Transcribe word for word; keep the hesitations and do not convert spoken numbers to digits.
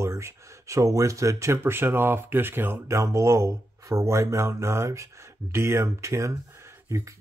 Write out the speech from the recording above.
So with the ten percent off discount down below for White Mountain Knives, D M ten, you,